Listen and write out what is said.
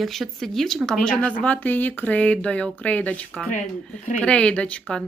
Якщо це дівчинка, може Біляшка. назвати її Крейдою, Крейдочка. Крейдочка.